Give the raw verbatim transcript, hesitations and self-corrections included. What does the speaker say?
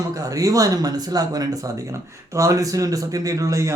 നമുക്ക് അറിയുവാനും മനസ്സിലാക്കുവാനായിട്ട് സാധിക്കണം. ട്രാവൽ വിഷ്ണുവിന്റെ സത്യം തേടിയുള്ള ഈ.